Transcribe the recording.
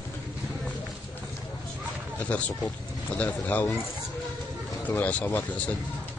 أثر سقوط قذائف الهاون من قبل عصابات الأسد.